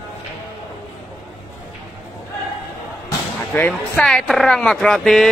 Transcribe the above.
មកឆ្វេងខ្សែត្រង់មកគ្រាប់ទៀ